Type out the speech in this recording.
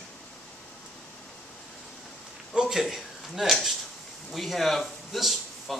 Okay, next we have this function.